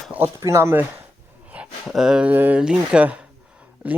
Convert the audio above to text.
Odpinamy linkę.